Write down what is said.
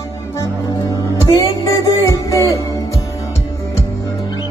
Dimmi, dimmi.